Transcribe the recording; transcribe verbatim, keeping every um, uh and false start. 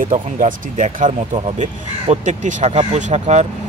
তখন গাছটি দেখার মতো হবে। প্রত্যেকটি শাখা প্রশাখার।